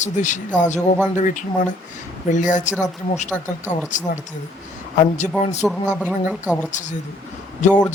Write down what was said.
സ്വദേശി രാജഗോപാലിന്റെ വീട്ടിലുമാണ് വെള്ളിയാഴ്ച രാത്രി മോഷ്ടാക്കൾ കവർച്ച നടത്തിയത്. 5 പവൻ സ്വർണ്ണാഭരണങ്ങൾ കവർച്ച ചെയ്തു. ജോർജ്.